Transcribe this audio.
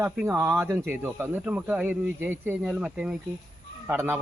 Tapping ആദ്യം ചെയ്ത് നോക്കാം. എന്നിട്ട് നമുക്ക് ആ ഒരു വിജയിച്ച് കഴിഞ്ഞാൽ മറ്റേ മൈക്ക് കടന്നാൽ.